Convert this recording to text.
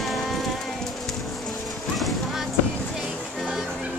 Want to take courage.